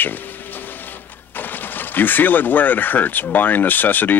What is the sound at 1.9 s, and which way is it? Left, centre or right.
Speech, left.